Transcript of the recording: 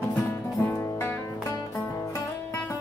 (no speech)